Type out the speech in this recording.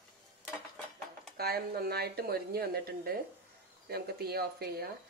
കായം നന്നായിട്ട് മൊരിഞ്ഞ് വന്നിട്ടുണ്ട്. നമുക്ക് തീ ഓഫ് ചെയ്യാം.